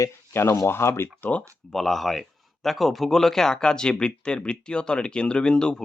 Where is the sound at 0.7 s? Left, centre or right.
Left.